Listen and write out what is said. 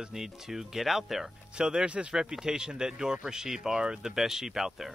Need to get out there. So there's this reputation that Dorper sheep are the best sheep out there.